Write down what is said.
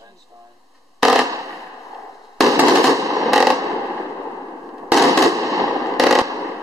Einstein.